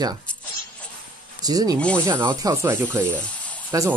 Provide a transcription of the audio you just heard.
其实你摸一下，然后跳出来就可以了。但是我。